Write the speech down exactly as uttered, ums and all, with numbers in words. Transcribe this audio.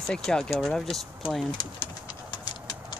Faked you out, Gilbert. I was just playing.